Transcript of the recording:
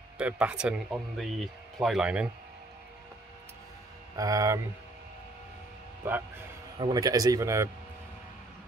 Bit of batten on the ply lining. But I want to get as even a